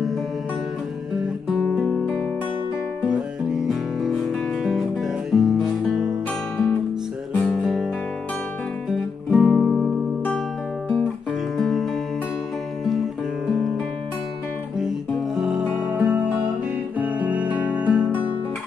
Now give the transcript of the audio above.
Guarita io sarò. Figlio di Davide.